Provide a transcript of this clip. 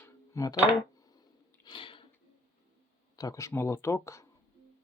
Метал. Також молоток.